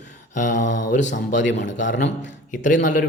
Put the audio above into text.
ഒരു സമ്പാദ്യമാണ്. കാരണം ഇത്രയും നല്ലൊരു.